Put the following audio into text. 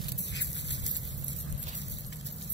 (no speech)